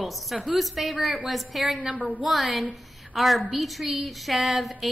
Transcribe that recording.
So whose favorite was pairing number 1, our Bitri Chev